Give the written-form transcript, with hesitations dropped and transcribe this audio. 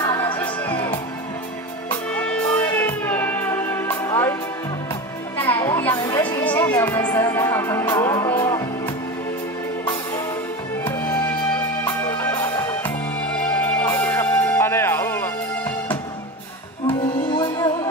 好了，谢谢。带来不一样的歌曲，献给我们所有的好朋友。按呢也好啊。